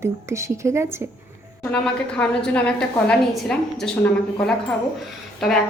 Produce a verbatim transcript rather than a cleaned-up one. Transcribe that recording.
উঠতে শিখে গেছে। সোনামাকে খাওয়ানোর জন্য আমি একটা কলা নিয়েছিলাম যে সোনামাকে কলা খাওয়াবো, তবে।